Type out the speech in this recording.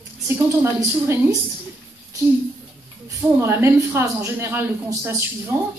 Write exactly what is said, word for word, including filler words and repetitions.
C'est quand on a des souverainistes qui font dans la même phrase en général le constat suivant.